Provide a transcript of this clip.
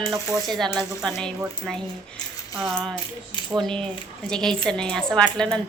नको, शेजारला दुकान आहे, होत नाही, कोणी म्हणजे घ्यायचं नाही असं वाटलं. नंतर.